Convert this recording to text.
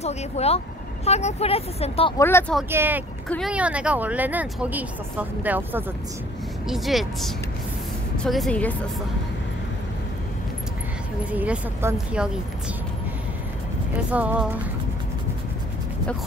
저기 보여? 한국 프레스센터? 원래 저게 금융위원회가 원래는 저기 있었어. 근데 없어졌지. 이주했지. 저기서 일했었어. 저기서 일했었던 기억이 있지. 그래서.